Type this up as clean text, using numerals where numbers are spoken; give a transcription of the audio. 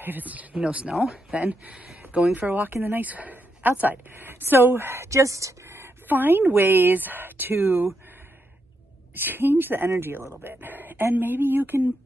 If it's no snow, then going for a walk in the nice outside. So just find ways to change the energy a little bit, and maybe you can